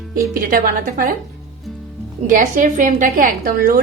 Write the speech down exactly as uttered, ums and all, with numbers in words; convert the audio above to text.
এই পিঠেটা বানাতে পারেন। গ্যাসের ফ্লেমটাকে একদম লো।